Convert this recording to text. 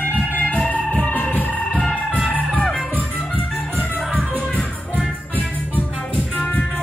(no speech)